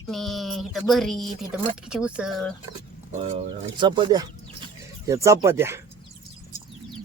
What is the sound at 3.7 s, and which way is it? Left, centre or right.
Speech, centre.